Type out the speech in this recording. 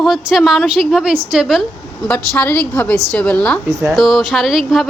হচ্ছে মানসিকভাবে stable, but শারীরিকভাবে স্টেবল না। তো শারীরিকভাবে।